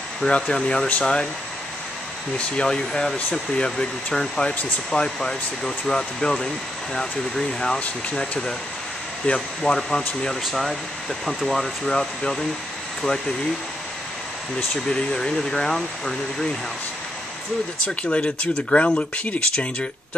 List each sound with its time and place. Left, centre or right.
0.2 s speech: centre
2.3 s speech: centre
11.9 s speech: centre
14.9 s speech: centre
17.8 s speech: centre